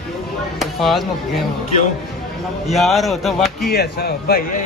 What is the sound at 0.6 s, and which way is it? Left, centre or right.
Speech, centre.